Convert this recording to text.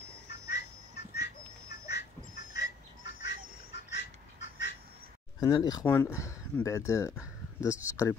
هنا الاخوان من بعد دازت تقريبا.